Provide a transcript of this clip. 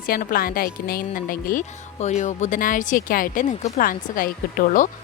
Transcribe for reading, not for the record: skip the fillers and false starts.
Plant അയക്കുന്നതെന്നുണ്ടെങ്കിൽ ഒരു ബുധനാഴ്ചയൊക്കെ ആയിട്ട് നിങ്ങൾക്ക് പ്ലാന്റ്സ് കൈ കിട്ടുള്ളൂ.